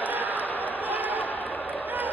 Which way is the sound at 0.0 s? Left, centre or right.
Right.